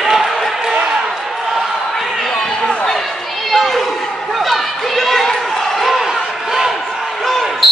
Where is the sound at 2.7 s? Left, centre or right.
Centre.